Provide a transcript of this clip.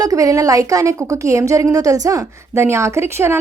వెళ్ళిన లైకా అనే కుక్కకి ఏం జరిగిందో తెలుసా? దాని ఆఖరి క్షణాలు.